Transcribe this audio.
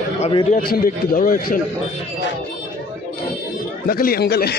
अभी रिएक्शन देखते जाओ, रिएक्शन। नकली अंकल है।